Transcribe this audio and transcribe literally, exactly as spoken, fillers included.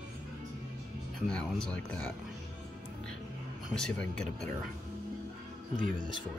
And that one's like that. Let me see if I can get a better view of this for you.